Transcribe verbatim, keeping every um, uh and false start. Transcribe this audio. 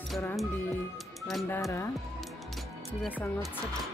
Restoran di bandara juga sangat sepi.